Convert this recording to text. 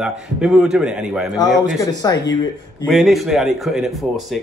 That. I mean, we were doing it anyway. I mean, I was going to say we initially had it cut in at 4.6.